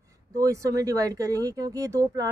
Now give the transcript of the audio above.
दो हिस्सों में डिवाइड करेंगे, क्योंकि ये दो प्लांट।